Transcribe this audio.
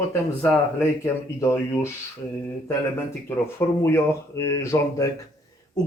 Potem za lejkiem idą już te elementy, które formują rządek.